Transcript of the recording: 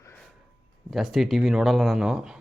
ಜಾಸ್ತಿ ಟಿವಿ ನೋಡೋಲ್ಲ ನಾನು.